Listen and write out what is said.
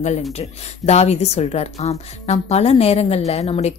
என்று தாவீது சொல்றார். ஆம், நாம் பல நேரங்கள்ல நம்முடைய